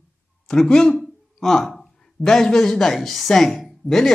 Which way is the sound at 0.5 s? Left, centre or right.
Centre.